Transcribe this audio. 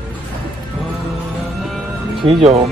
啤酒。